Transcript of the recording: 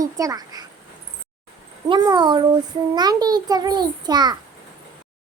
Teacher. ഞാൻ മോളൂസ് എന്നാ teacher വിളിച്ചാ.